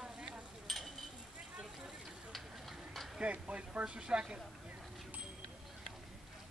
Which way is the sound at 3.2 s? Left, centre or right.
Right.